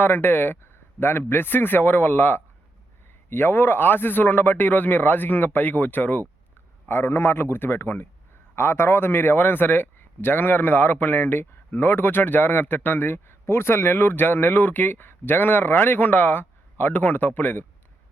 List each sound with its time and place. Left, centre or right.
0.0 s a man's voice: left